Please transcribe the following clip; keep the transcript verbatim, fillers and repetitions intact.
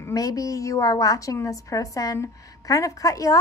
Maybe you are watching this person kind of cut you